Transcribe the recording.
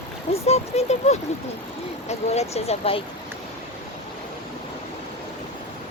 What's that, Winter Boy? Nagulat siya sa bike.